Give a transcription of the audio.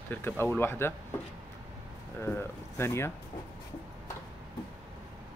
تركب أول واحدة، الثانية.